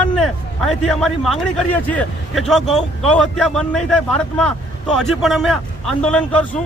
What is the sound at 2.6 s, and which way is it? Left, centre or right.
Speech, left.